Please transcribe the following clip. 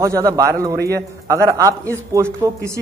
बहुत ज़्यादा वायरल हो रही है। अगर आप इस पोस्ट को किसी